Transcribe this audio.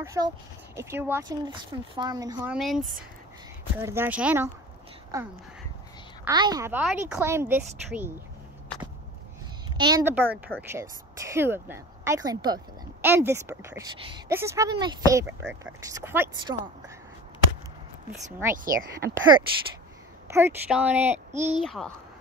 Marshall, if you're watching this from Farmin' Harmons, go to their channel. I have already claimed this tree. And the bird perches. Two of them. I claimed both of them. And this bird perch. This is probably my favorite bird perch. It's quite strong. This one right here. I'm perched. Perched on it. Yeehaw.